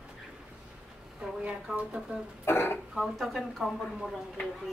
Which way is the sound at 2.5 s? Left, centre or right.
Left.